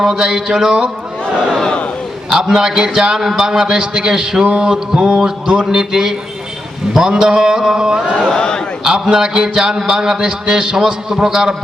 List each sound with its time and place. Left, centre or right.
0.0 s a man's voice: centre
1.6 s battle cry: left
2.3 s a man's voice: centre
8.2 s a man's voice: centre
9.1 s a man's voice: centre